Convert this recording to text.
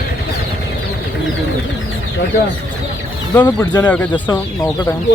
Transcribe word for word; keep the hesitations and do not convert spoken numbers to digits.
കാക്ക, ഇതൊന്ന് പിടിച്ചാനേ കാക്ക, ജസ്റ്റ് ഒന്ന് നോക്കട്ടെ.